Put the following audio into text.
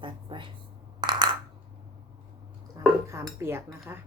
ตัดไป น้ำมะขามเปียกนะคะ